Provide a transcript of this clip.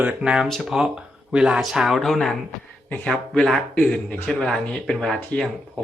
ดน้ำเฉพาะเวลาเช้าเท่านั้นนะครับ เวลาอื่นอย่างเช่นเวลานี้เป็นเวลาเที่ยงผม